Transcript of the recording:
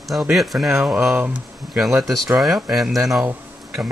That'll be it for now. I'm going to let this dry up and then I'll come